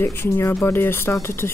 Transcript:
Addiction, your body has started to.